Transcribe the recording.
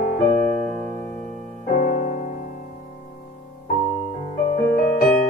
(no speech)